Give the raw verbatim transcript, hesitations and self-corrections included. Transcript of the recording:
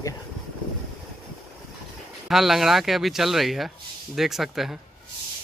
हाँ, लंगड़ा के अभी चल रही है, देख सकते हैं।